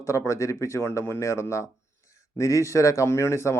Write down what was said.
പ്രചരിപ്പിച്ചുകൊണ്ട് മുന്നേറുന്ന നിരീശ്വര കമ്മ്യൂണിസം.